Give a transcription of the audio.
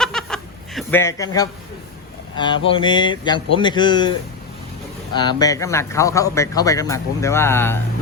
แบกกันครับ พวกนี้อย่างผมนี่คือ แบกน้ำหนักเขาเขาแบกน้ำหนักผมแต่ว่า